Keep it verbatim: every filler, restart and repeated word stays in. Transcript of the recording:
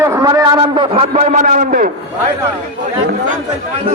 মানে আনন্দ, সাত ভাই মানে আনন্দ।